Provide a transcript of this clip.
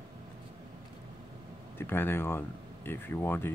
Depending on if you want to